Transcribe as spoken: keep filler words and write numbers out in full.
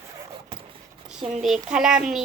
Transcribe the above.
Şimdi kalemli.